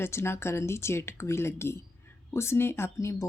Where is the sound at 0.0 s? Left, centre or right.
Left.